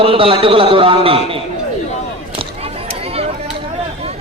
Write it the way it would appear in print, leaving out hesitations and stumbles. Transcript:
300 అడుగుల దూరాన్ని.